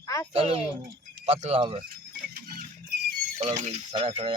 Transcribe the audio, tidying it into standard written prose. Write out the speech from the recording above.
তাহলে পাতলা হবে। কলা ছাড়া ছাড়াই।